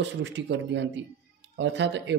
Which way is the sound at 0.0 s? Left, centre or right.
Right.